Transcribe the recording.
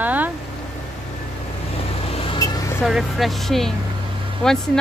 So refreshing. Once in